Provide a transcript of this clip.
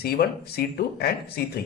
C1, C2 and C3.